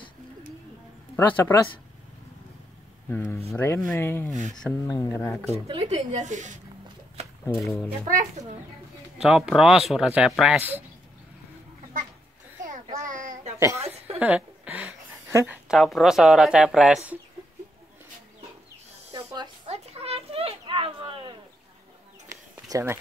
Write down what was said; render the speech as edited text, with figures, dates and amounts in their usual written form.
Pros, cepros. Rene seneng karo aku. Celidek sih. Lho lho. Cepres. Copros ora cepres. Copros. Copros ora cepres. Copos. Jane.